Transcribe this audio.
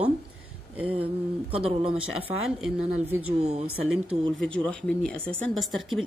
قدر الله ما شاء افعل، ان أنا الفيديو سلمته والفيديو راح مني أساسا، بس تركيب.